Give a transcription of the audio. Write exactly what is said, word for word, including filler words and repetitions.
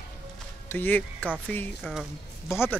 तो ये काफ़ी बहुत।